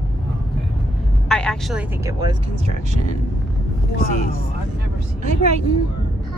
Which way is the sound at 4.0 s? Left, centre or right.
Left.